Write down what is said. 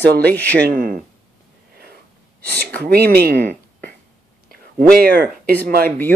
Desolation, screaming, "Where is my